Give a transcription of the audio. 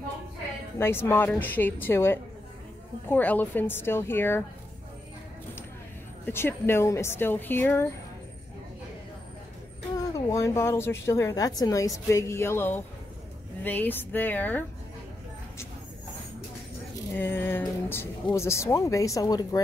Nice modern shape to it. The poor elephant's still here. The chip gnome is still here. Oh, the wine bottles are still here. That's a nice big yellow vase there. And if it was a swung vase, I would have grabbed.